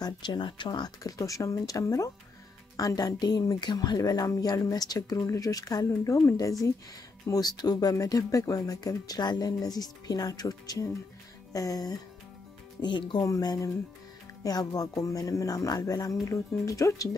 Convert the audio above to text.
ያዘጋጀናቸውን አትክልቶች ነው የምንጨምረው። አንዳንዴ ምግብ አልበላም እያሉ የሚያስቸግሩ ልጆች ካሉ እንደውም እንደዚህ ውስጡ በመደበቅ መመገብ እንችላለን። እነዚህ spinach ኦችን፣ ይሄ ጎመንም፣ የአበባ ጎመንም ምናምን አልበላም የሚሉትን ልጆች።